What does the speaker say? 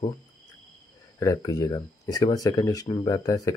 Rap कीजिएगा। इसके बाद सेकंड स्टेप आता है।